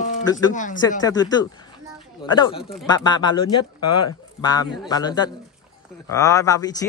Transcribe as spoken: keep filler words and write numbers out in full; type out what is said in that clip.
Đứng đứng theo thứ tự. Ở đâu? Bà bà bà lớn nhất. Rồi, bà bà lớn nhất. Rồi, vào vị trí.